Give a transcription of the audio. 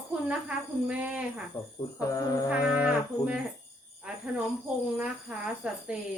คุณนะคะ คุณแม่ค่ะ ขอบคุณ ขอบคุณค่ะ คุณแม่ ถนอมพงษ์นะคะ สเต